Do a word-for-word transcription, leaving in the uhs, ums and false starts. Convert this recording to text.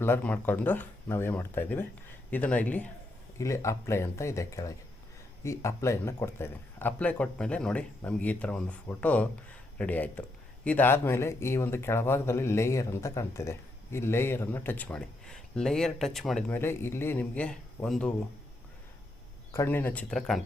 Blur ಮಾಡಿಕೊಂಡು ನಾವೇನು ಮಾಡ್ತಾಯಿದ್ದೀವಿ, ಇದನ್ನು ಇಲ್ಲಿ ಇಲ್ಲಿ ಅಪ್ಲೈ ಅಂತ ಇದೆ ಕೆಳಗೆ, ಈ ಅಪ್ಲೈಯನ್ನು ಕೊಡ್ತಾಯಿದ್ದೀವಿ. ಅಪ್ಲೈ ಕೊಟ್ಟ ಮೇಲೆ ನೋಡಿ, ನಮ್ಗೆ ಈ ಥರ ಒಂದು ಫೋಟೋ ರೆಡಿ ಆಯಿತು. ಇದಾದಮೇಲೆ ಈ ಒಂದು ಕೆಳಭಾಗದಲ್ಲಿ ಲೇಯರ್ ಅಂತ ಕಾಣ್ತಿದೆ. ಈ ಲೇಯರನ್ನು ಟಚ್ ಮಾಡಿ. ಲೇಯರ್ ಟಚ್ ಮಾಡಿದ ಮೇಲೆ ಇಲ್ಲಿ ನಿಮಗೆ ಒಂದು ಕಣ್ಣಿನ ಚಿತ್ರ ಕಾಣ್ತದೆ.